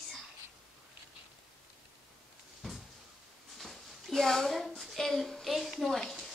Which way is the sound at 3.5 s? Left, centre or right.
Centre.